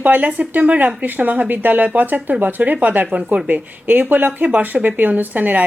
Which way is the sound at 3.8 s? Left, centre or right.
Right.